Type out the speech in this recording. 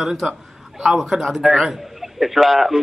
Arrinta caawa ka dhacday Gurceel. Isla.